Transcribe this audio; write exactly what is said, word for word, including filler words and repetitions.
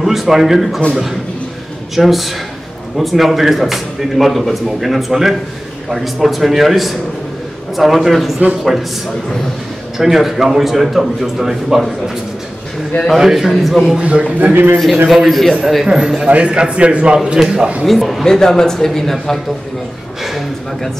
სპარინგები გქონდა. ჩემს მოწინააღმდეგესაც დიდი მადლობა ძმაო, გენაცვალე. კარგი სპორტსმენი არის. წარმატებებს ვუსურვებ ყველას. ჩვენი არხი გამოიწერეთ და ვიდეოს დალაიქება არ დაგავიწყდეთ. აი ჩვენი ძმა მოვიდა კიდე. მოგიმენი შემოვიდეს. აი ეს კაცი არის რო აღჭეხა. მე დამაწყებინა ფაქტობრივად ჩემი ძმაკაცი.